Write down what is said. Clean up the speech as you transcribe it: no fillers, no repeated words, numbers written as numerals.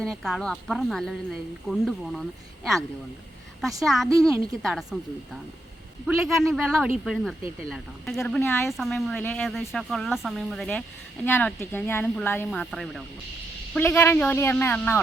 ഇതിനേക്കാളും അപ്പുറം നല്ലൊരു നിലയിൽ കൊണ്ടുപോകണമെന്ന് ആഗ്രഹമുണ്ട്. പക്ഷേ അതിന് എനിക്ക് തടസ്സം സുജിത്താണ്. പുള്ളിക്കാരൻ ഈ വെള്ളമടി ഇപ്പോഴും നിർത്തിയിട്ടില്ല കേട്ടോ. ഗർഭിണിയായ സമയം മുതലേ, ഏകദേശമൊക്കെ ഉള്ള സമയം മുതലേ ഞാൻ ഒറ്റയ്ക്കാണ്, ഞാനും പിള്ളേരും മാത്രമേ ഇവിടെ ഉള്ളൂ. പുള്ളിക്കാരൻ ജോലി ചെയ്യുന്ന.